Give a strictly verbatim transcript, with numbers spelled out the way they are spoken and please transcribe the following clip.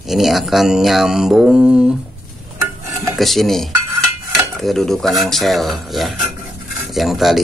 Ini akan nyambung ke sini, kedudukan engsel ya, yang tadi.